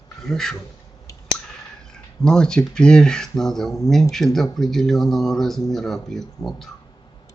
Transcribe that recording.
Хорошо. Ну а теперь надо уменьшить до определенного размера object mode.